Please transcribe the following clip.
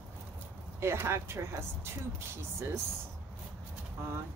It actually has two pieces.